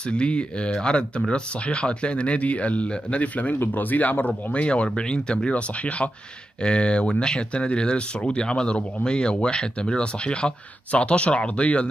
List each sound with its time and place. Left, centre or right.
0.0 s speech: left
3.7 s speech: left
4.5 s speech: left